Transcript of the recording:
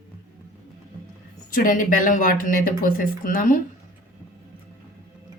చూడండి, బెల్లం వాటర్ని అయితే పోసేసుకుందాము.